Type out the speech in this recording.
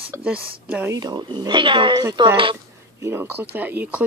This, no, you don't. No, you don't click that. You don't click that. You click.